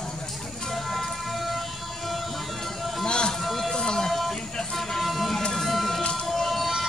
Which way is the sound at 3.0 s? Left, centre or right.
Left.